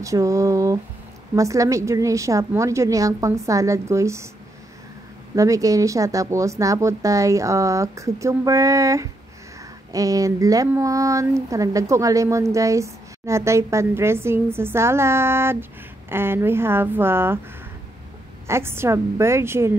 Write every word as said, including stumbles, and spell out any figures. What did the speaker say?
So mas lami jud ni siya. Mo jud ni ang pang salad, guys. Lami kay ni siya. Tapos naa pod tay uh, cucumber and lemon, kanang dagko nga lemon, guys. Natay pan dressing sa salad, and we have uh, extra virgin.